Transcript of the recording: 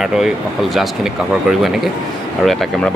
অকল জাহাজখিনি কাভাৰ কৰিব এনেকৈ, আৰু এটা কেমেৰা।